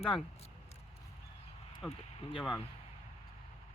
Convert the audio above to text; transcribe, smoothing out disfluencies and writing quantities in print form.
இந்தாங்க. ஓகே, இங்கே வாங்க.